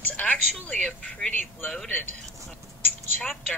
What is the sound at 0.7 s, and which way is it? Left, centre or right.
Speech, centre.